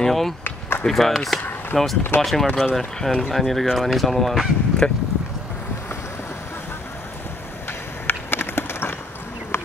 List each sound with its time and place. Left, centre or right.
0.0 s speech: centre
0.4 s a sound: left
0.8 s speech: centre
2.1 s speech: left
2.5 s speech: centre
8.1 s run: left